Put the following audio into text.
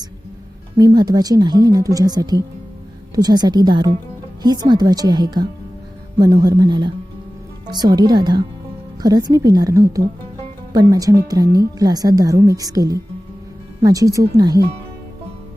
मी महत्त्वाची नाही आहे ना तुझ्यासाठी? तुझ्यासाठी दारू हीच महत्त्वाची आहे का? मनोहर म्हणाला. सॉरी राधा, खरंच मी पिणार नव्हतो, पण माझ्या मित्रांनी ग्लासात दारू मिक्स केली. माझी चूक नाही.